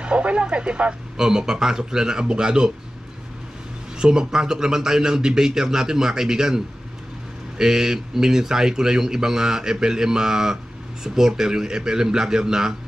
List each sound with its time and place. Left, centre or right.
0.0 s radio: right
1.1 s speech: centre
4.0 s speech: centre